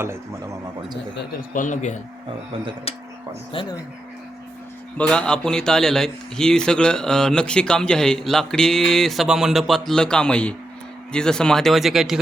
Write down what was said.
आहे तुम्हाला मामा कोणचं? कॉल नको घ्यायला. हो, बंद करा कॉल. नाही नाही. बघा, आपण इथं आलेलो आहे. ही सगळं नक्षीकाम जे आहे, लाकडी सभामंडपातलं काम आहे, जे जसं महादेवाच्या काही ठिकाणी.